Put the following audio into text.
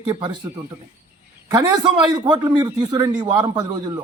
పరిస్థితి ఉంటుంది. కనీసం 5 కోట్లు మీరు తీసుకురండి ఈ వారం 10 రోజుల్లో.